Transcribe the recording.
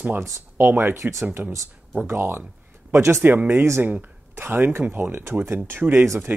Months, all my acute symptoms were gone. But just the amazing time component to within 2 days of taking